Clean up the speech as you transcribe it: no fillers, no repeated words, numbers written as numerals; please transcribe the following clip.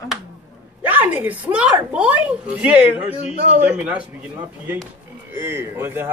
Y'all niggas smart, boy. Yeah. Her GED, that mean I should be getting my PhD. Yeah. Or is that how